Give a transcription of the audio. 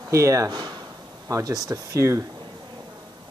Here are just a few.